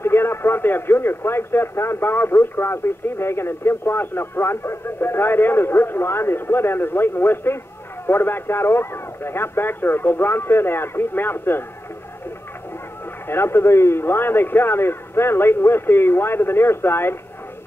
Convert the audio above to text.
Again up front, they have Junior Clagseth, Tom Bauer, Bruce Crosby, Steve Hagan, and Tim Clausen up front. The tight end is Rich Lyon. The split end is Leighton Wisty. Quarterback Todd Oak. The halfbacks are Gulbranson and Pete Matheson. And up to the line they come. They send Leighton Wisty wide to the near side.